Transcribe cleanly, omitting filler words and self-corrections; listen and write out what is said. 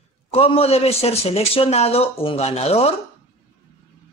¿Cómo debe ser seleccionado un ganador?